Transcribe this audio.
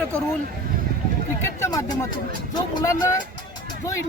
करून क्रिकेटच्या माध्यमातून जो मुलांना जो.